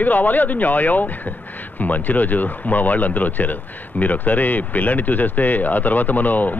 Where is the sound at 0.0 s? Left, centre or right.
Left.